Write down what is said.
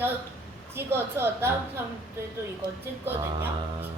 찍어서 다른 사람들도 이거 찍거든요. 아.